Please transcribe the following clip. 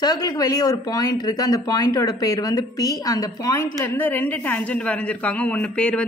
சர்க்கிளுக்கு வெளியே ஒரு பாயிண்ட் இருக்குது. அந்த பாயிண்டோட பேர் வந்து பி. அந்த பாயிண்ட்லேருந்து ரெண்டு டேஞ்சன்ட் வரைஞ்சிருக்காங்க. ஒன்று பேர் வந்து